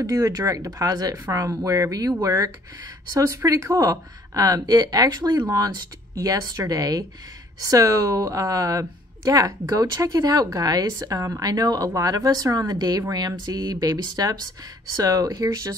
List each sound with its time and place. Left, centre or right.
0.0 s speech: right
3.3 s speech: right